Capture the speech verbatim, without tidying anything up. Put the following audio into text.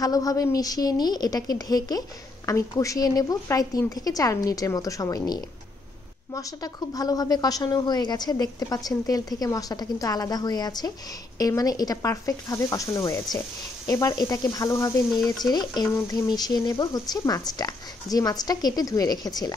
ভালোভাবে মিশিয়ে নিয়ে এটাকে ঢেকে আমি কষিয়ে নেব প্রায় তিন থেকে চার মিনিটের মতো সময় নিয়ে। মশলাটা খুব ভালোভাবে কষানো হয়ে গেছে, দেখতে পাচ্ছেন তেল থেকে মশলাটা কিন্তু আলাদা হয়ে আছে, এর মানে এটা পারফেক্টভাবে কষানো হয়েছে। এবার এটাকে ভালোভাবে নেড়ে চেড়ে এর মধ্যে মিশিয়ে নেব হচ্ছে মাছটা, যে মাছটা কেটে ধুয়ে রেখেছিলাম।